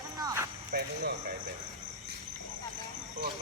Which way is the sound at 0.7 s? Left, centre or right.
Right.